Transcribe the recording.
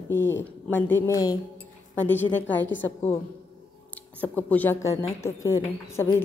अभी मंदिर में पंडित जी ने कहा है कि सबको सबको पूजा करना है, तो फिर सभी।